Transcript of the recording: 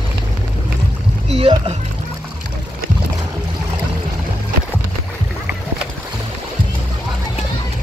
Iya.